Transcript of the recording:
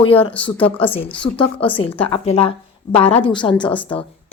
जर सुतक असेल तर आपल्याला 12 दिवसांचं असतं.